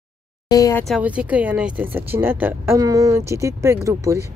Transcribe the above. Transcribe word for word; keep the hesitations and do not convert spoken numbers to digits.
Ei, ați auzit că Iana este însărcinată? Am citit pe grupuri.